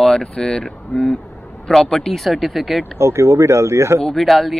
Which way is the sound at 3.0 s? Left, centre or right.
Right.